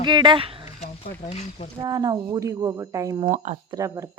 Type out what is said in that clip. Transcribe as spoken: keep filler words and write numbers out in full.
ಗಿಡ. ಈಗ ನಾವು ಊರಿಗೆ ಹೋಗೋ ಟೈಮು ಹತ್ರ ಬರ್ತಾ.